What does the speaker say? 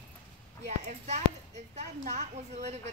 Yeah, if that knot was a little bit